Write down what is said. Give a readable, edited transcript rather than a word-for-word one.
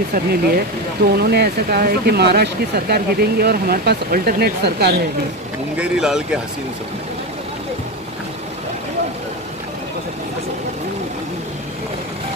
Sir ने लिए, तो उन्होंने ऐसा कहा है कि महाराष्ट्र की सरकार गिरेंगी और हमारे पास अल्टरनेट सरकार है। मुंगेरी लाल के हसीन सपने।